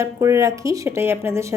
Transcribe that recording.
করে রাখি, সেটাই আপনাদের সাথে।